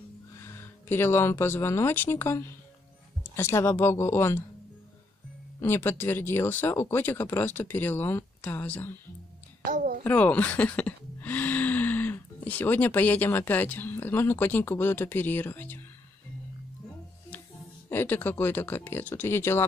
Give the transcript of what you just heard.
Перелом позвоночника. Слава богу, он не подтвердился. У котика просто перелом таза. Ром. И сегодня поедем опять. Возможно, котеньку будут оперировать. Это какой-то капец. Вот видите, лапка.